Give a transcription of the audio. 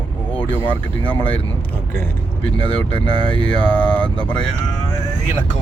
Audio marketing നമ്മളായിരുന്നു. പിന്നെ അതേപോലെ തന്നെ ഈ എന്താ പറയാ, ഇണക്ക.